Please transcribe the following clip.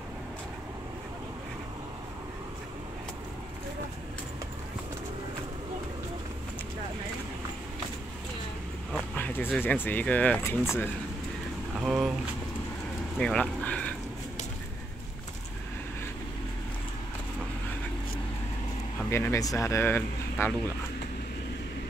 哦，就是这样子一个亭子，然后没有了。旁边那边是它的大路了。